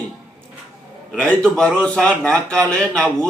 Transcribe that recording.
రైతు భరోసా నాకాలే నా ఊరు.